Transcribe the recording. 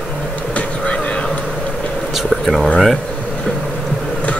It's working all right.